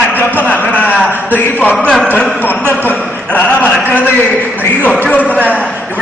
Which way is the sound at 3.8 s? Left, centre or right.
Right.